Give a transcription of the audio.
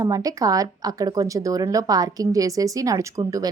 అంటే కార్ అక్కడ కొంచెం దూరంలో పార్కింగ్ చేసేసి నడుచుకుంటూ.